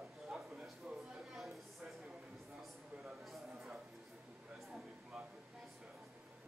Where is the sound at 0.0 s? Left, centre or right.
Centre.